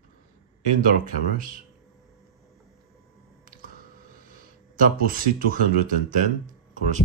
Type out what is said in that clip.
Indoor cameras. Tapo C210 corresponds.